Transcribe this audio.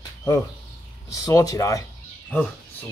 好，锁起来，好。